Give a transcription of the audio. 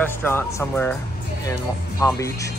Restaurant somewhere in Palm Beach.